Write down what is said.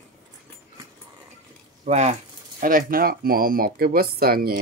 Và ở đây nó một cái vết sờn nhẹ.